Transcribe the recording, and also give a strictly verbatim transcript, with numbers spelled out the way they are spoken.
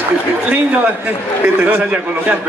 Lindo. Este ensaya con los